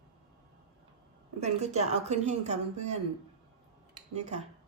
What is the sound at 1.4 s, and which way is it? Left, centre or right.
Speech, right.